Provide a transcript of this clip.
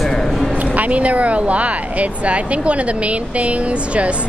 I mean, there were a lot. It's, I think one of the main things, just